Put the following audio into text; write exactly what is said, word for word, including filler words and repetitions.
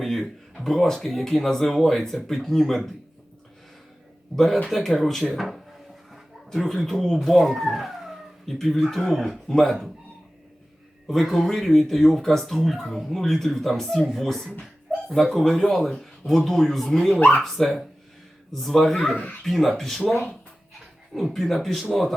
Брашки, який називається питні меди. Берете, короче, трьохлітрову банку і півлітрову меду. Виковирюєте його в каструльку, ну, літрів там сім-вісім. Наковиряли, водою змили, все, зварили. Піна пішла. Ну, піна пішла, там.